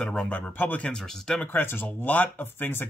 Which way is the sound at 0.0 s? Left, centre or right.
Centre.